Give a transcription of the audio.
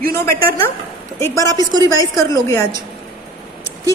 You know better ना, तो एक बार आप इसको रिवाइज कर लोगे आज। ठीक।